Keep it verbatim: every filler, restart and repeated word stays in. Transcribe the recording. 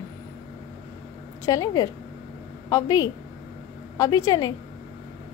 चलें फिर, अभी अभी चलें।